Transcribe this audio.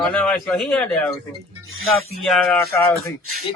અને હવે સહી હેડે આવે છે ના પિયા કાકા આવે છે.